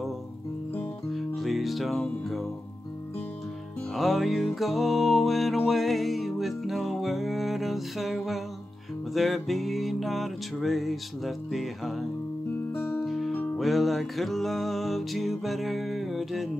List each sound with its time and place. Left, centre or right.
1.1 s music: centre
3.9 s music: centre
12.7 s music: left
13.0 s music: centre